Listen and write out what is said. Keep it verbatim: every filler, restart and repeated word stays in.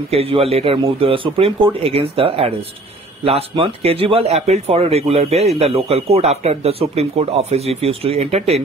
Kejriwal later moved to the Supreme Court against the arrest. Last month, Kejriwal appealed for a regular bail in the local court after the Supreme Court office refused to entertain.